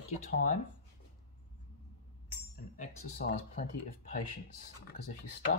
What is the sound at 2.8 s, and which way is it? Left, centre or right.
Speech, centre.